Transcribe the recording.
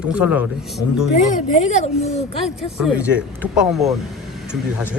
똥 쌀라 그래? 엉덩이가. 배가 너무 가득 찼어요. 그럼 이제 톱밥 한번 준비 다시.